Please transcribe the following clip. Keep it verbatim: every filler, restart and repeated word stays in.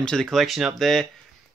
To the collection up there.